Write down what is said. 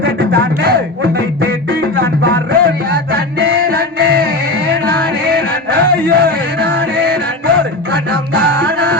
தானே உன்னை தேடி நான் வாரேன். தன்னே நன்னே நானே நன்னே நானே நன்னே தன்னம் தானா.